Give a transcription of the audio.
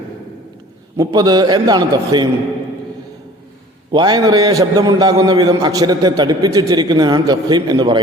30. എന്താണ് തഫ്ഖീം? വായ നിറയെ ശബ്ദമുണ്ടാകുന്ന വിധം അക്ഷരത്തെ തടിപ്പിച്ചുച്ചരിക്കുന്നതിനാണ് തഫ്ഖീം എന്ന് പറയുന്നത്.